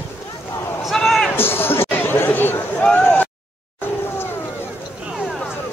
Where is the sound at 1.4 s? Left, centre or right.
Left.